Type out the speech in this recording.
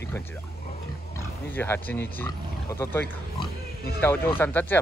いくんちだ。28日、おとといかに来たお嬢さんたちは。